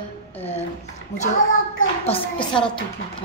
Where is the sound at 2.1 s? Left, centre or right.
Left.